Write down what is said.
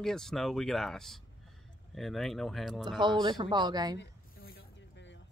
Get snow, we get ice. And there ain't no handling It's a whole ice. different ball game.